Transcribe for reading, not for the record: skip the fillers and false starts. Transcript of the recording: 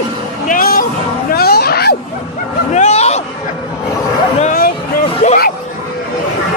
No! No! No! No! No!